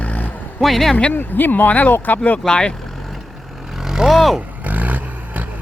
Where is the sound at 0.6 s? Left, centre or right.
Centre.